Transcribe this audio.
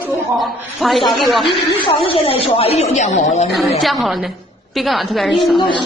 你给我，你上次现在说话已经见好了，见好了呢，别干啥特别是。